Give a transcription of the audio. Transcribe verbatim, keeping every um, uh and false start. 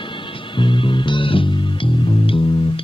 (no speech)